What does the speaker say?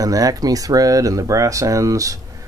And the Acme thread and the brass ends.